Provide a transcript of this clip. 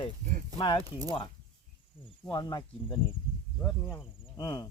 มาแล้วขี้งัว งัวมันมากินตัวนี้ เบิดเมี่ยงนี่